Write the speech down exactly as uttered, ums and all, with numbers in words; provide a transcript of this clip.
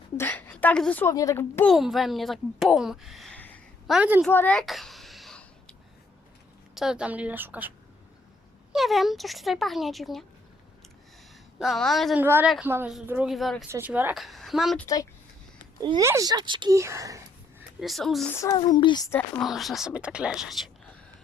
Tak dosłownie, tak bum we mnie, tak bum. Mamy ten worek. Co ty tam, Lila, szukasz? Nie wiem, coś tutaj pachnie dziwnie. No, mamy ten worek, mamy tu drugi worek, trzeci worek. Mamy tutaj leżaczki. Które są zarąbiste. Można sobie tak leżeć.